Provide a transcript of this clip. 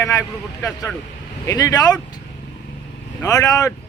నాయకుడు పుట్టుకొస్తాడు. Any doubt? No doubt.